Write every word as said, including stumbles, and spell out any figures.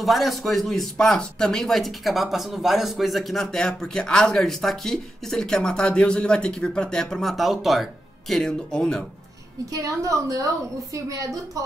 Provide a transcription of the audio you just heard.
Várias coisas no espaço, também vai ter que acabar passando várias coisas aqui na Terra, porque Asgard está aqui, e se ele quer matar Deus, ele vai ter que vir pra Terra pra matar o Thor, querendo ou não. E querendo ou não, o filme é do Thor.